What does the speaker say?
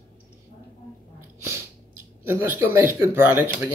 Nabisco makes good products, but you